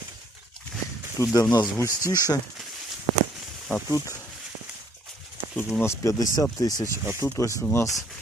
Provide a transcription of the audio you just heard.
Тут, де в нас густіше, а тут у нас 50 тисяч, а тут ось у нас.